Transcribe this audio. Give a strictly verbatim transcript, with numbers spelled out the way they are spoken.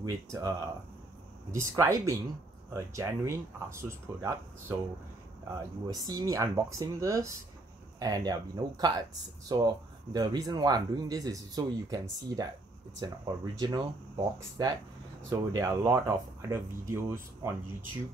With uh, describing a genuine ASUS product. So uh, you will see me unboxing this and there'll be no cuts. So the reason why I'm doing this is so you can see that it's an original box set. So there are a lot of other videos on YouTube.